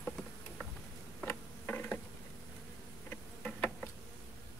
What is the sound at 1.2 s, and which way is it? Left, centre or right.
Insect, centre.